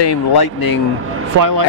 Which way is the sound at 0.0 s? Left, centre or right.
Left.